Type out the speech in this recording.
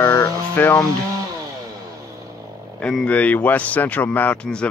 Are filmed in the west central mountains of